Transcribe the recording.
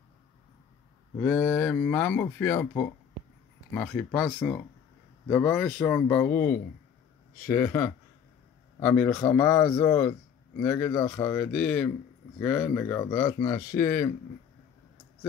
ומה מופיע פה? מה חיפשנו? דבר ראשון, ברור שהמלחמה הזאת נגד החרדים, כן, נגד הדרת נשים, זה